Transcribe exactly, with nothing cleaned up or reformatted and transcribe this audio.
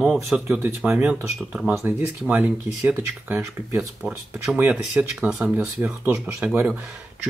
Но все-таки вот эти моменты, что тормозные диски маленькие, сеточка, конечно, пипец портит. Причем и эта сеточка, на самом деле, сверху тоже, потому что я говорю, чуть.